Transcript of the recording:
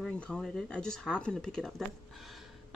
Encountered it. I just happened to pick it up. That.